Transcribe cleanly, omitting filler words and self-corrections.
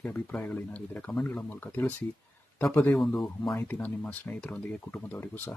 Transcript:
ಅಭಿಪ್ರಾಯಗಳೇನಾರಿದ್ರೆ ಕಮೆಂಟ್ಗಳ ಮೂಲಕ ತಿಳಿಸಿ. ತಪ್ಪದೇ ಒಂದು ಮಾಹಿತಿನ ನಿಮ್ಮ ಸ್ನೇಹಿತರೊಂದಿಗೆ, ಕುಟುಂಬದವರಿಗೂ ಸಹ.